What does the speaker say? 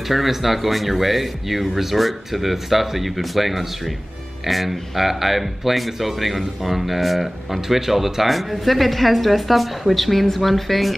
The tournament's not going your way, you resort to the stuff that you've been playing on stream. And I'm playing this opening on Twitch all the time. Zibbit has dressed up, which means one thing.